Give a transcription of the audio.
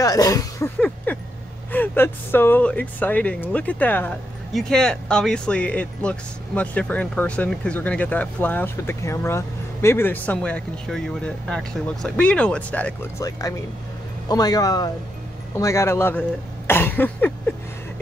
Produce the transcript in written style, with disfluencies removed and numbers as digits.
God. That's so exciting. Look at that. You can't, obviously it looks much different in person because you're gonna get that flash with the camera. Maybe there's some way I can show you what it actually looks like, but you know what static looks like. I mean, oh my god. Oh my god, I love it.